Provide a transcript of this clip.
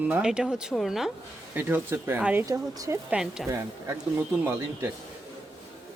এটা হচ্ছে ওড়না। এটা হচ্ছে প্যান্ট। আর এটা হচ্ছে প্যান্টটা। প্যান্ট একদম নতুন মাল, ইনটেক।